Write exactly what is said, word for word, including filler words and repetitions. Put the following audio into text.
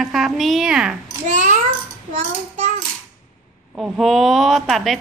นะครับเนี่ย แล้วเราได้ โอ้โห ตัดได้